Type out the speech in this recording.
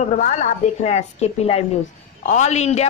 अग्रवाल, आप देख रहे हैं SKP live news. All India.